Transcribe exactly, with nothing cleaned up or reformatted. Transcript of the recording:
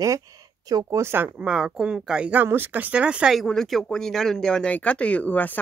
ね、教皇さん、まあ今回がもしかしたら最後の教皇になるんではないかという噂。